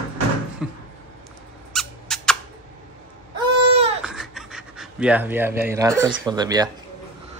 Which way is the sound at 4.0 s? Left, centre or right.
Centre.